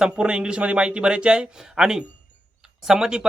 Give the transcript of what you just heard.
संपूर्ण इंग्लिशमध्ये माहिती भरायची आहे आणि संमती.